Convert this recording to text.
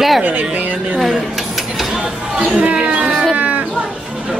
There.